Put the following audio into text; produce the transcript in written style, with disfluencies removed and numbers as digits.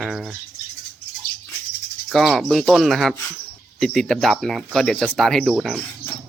ก็เบื้องต้นนะครับ ติดติดดับดับๆนะครับ ก็เดี๋ยวจะสตาร์ทให้ดูนะครับ